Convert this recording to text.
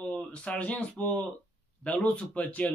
གསར་བཞེངས་པོ་ད་ལོ་ཚུགས་པ་ཅི་